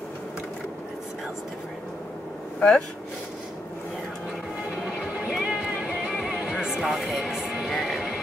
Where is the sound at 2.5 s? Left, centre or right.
Centre.